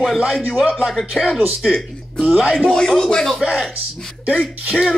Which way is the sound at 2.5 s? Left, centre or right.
Centre.